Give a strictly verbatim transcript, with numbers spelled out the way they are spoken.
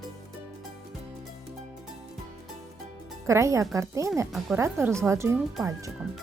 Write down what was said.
Края картини акуратно розгладжуємо пальчиком.